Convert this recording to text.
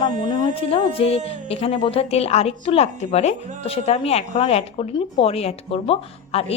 আমার মনে হয়েছিল যে এখানে বোধহয় তেল আরেকটু লাগতে পারে, তো সেটা আমি এখন আর অ্যাড করিনি, পরে অ্যাড করব। আর এই